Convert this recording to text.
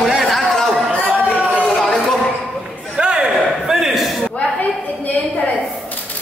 مولاي تعالى الأول. السلام عليكم. Finish. 1 2 3.